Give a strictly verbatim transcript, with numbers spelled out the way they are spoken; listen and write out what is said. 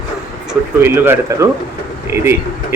చుట్టూ ఇల్లు కడతారు. ఇది.